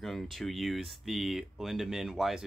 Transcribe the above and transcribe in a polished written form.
Going to use the Lindemann Wiser.